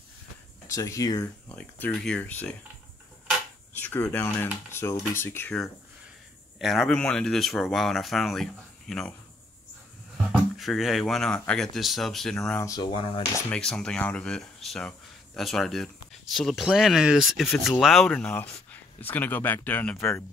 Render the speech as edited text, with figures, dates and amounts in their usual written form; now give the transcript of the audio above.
to here, like through here, see? Screw it down in so it'll be secure. And I've been wanting to do this for a while, and I finally, you know, figured, hey, why not? I got this sub sitting around, so why don't I just make something out of it? So that's what I did. So the plan is, if it's loud enough, it's gonna go back there in the very